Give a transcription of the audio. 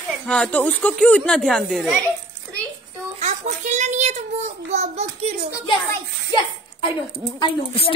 हाँ, तो उसको क्यों इतना ध्यान दे रहे हो? 3, 2. आपको खेलना नहीं है तो वो क्यों? Yes, I know, I know.